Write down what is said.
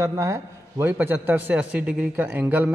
करना है, वही 75 से 80 डिग्री का एंगल में।